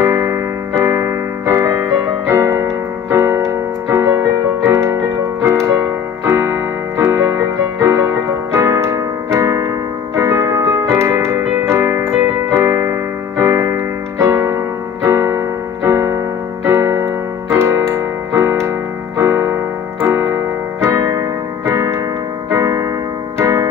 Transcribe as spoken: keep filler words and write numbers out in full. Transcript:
(no speech)